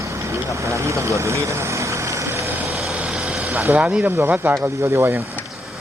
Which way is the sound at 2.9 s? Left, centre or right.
Right.